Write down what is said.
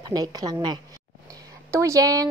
ភ្នែកខ្លាំងណាស់។ តួយ៉ាង។